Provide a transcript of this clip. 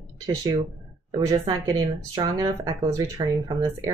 tissue that we're just not getting strong enough echoes returning from this area.